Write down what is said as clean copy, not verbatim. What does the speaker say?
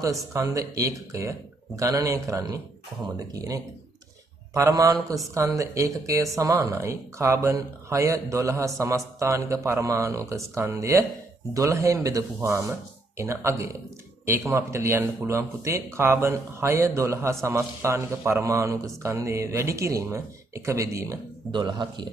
ස්කන්ධ ඒකකය ගණනය කරන්නේ කොහොමද කියන එක. පරමාණුක ස්කන්ධ ඒකකය සමානයි කාබන් 6 12 සමස්ථානික පරමාණුක ස්කන්ධය 12න් බෙදපුවාම එන අගය. ඒකම අපිට ලියන්න පුළුවන් පුතේ කාබන් 6 12 සමස්ථානික පරමාණුක ස්කන්ධය වැඩි කිරීම 1 බෙදීම 12 කියලා.